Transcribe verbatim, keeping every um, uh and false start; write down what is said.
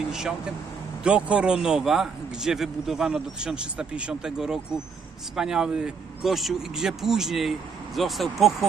Pięćdziesiątym do Koronowa, gdzie wybudowano do tysiąc trzysta pięćdziesiątego roku wspaniały kościół i gdzie później został pochowany.